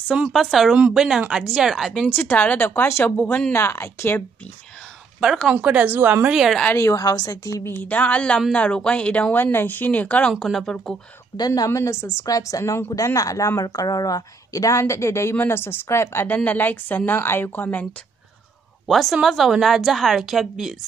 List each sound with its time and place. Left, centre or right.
0.3 s a woman's voice: centre
2.3 s a woman's voice: centre
3.5 s a woman's voice: left
5.5 s speech: centre
5.9 s a woman's voice: right
6.2 s speech: centre
6.8 s a woman's voice: left
7.6 s speech: left
10.4 s speech: centre
11.3 s a woman's voice: left
12.3 s a woman's voice: left
18.9 s a woman's voice: centre